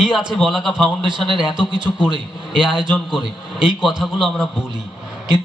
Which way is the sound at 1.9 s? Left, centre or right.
Left.